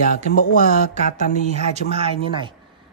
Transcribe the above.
Cái mẫu Katani 2.2 như này.